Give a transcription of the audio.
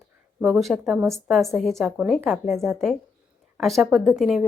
बघू शकता, मस्त असं हे चाकूने कापल्या जाते. अशा पद्धतीने.